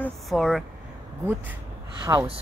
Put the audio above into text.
For good house.